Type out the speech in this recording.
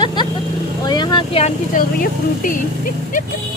और यहाँ की आंटी चल रही है फ्रूटी।